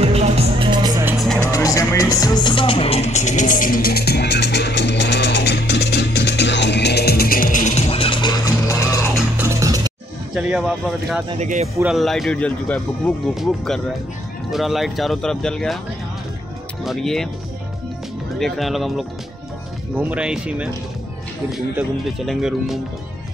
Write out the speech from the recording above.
Друзья мои, все самое интересное. चलिए अब आप लोग दिखाते हैं। देखिए ये पूरा लाइट जल चुका है, book book book book कर रहा है, पूरा लाइट चारों तरफ जल गया है। और ये देख रहे हैं लोग, हम लोग घूम रहे हैं इसी में, फिर घूमते घूमते चलेंगे रूम वूम पर।